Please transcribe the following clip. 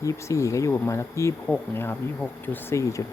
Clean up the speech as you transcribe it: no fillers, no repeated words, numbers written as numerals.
24ก็อยู่ประมาณสัก26เนี่ยครับ26.4.